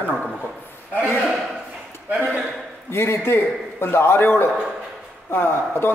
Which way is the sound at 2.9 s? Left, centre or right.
Left.